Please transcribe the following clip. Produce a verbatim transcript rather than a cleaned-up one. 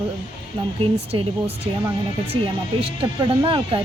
നമുക്ക് ഇൻസ്റ്റയിൽ പോസ്റ്റ് ചെയ്യാം, അങ്ങനെയൊക്കെ ചെയ്യാം. അപ്പോൾ ഇഷ്ടപ്പെടുന്ന ആൾക്കാർ.